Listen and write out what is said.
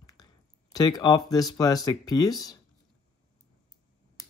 Take off this plastic piece.